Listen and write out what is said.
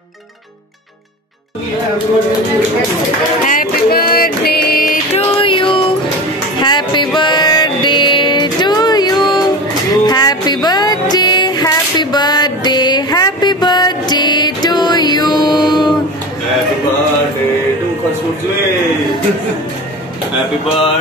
Happy birthday to you. Happy birthday to you. Happy birthday, happy birthday, happy birthday to you. Happy birthday to Happy birthday.